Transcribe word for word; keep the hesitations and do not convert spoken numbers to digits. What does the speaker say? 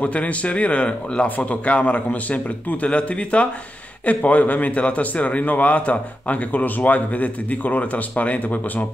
Poter inserire la fotocamera, come sempre, tutte le attività, e poi ovviamente la tastiera rinnovata anche con lo swipe, vedete, di colore trasparente, poi possiamo.